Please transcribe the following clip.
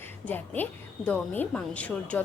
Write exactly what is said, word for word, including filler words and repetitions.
যাতে দমে মাংসর যত।